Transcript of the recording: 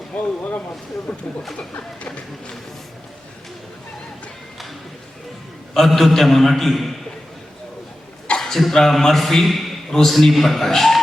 ಅತ್ಯುತ್ತಮ ನಟಿ ಚಿತ್ರ ಮರ್ಫಿ, ರೋಶಿನಿ ಪ್ರಕಾಶ್.